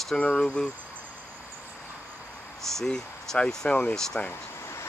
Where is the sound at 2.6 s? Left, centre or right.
Centre.